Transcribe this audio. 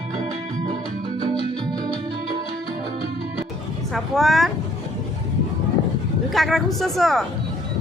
সাফওয়ান, তুমি কাঁকড়া খুঁজতেছ?